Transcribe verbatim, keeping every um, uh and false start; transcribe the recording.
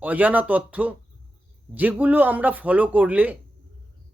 অজানা তথ্য, যেগুলো আমরা ফলো করলে।